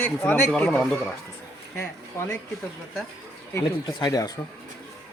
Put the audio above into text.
অনেক নিচে নামতে পারবো না, অন্ধকার আসতেছে। হ্যাঁ, অনেক কৃতজ্ঞতা। আলিফ, একটু সাইডে আসো।